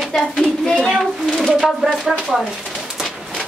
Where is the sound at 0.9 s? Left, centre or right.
Centre.